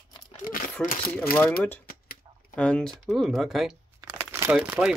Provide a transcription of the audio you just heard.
Fruity aromaed and, ooh, okay. So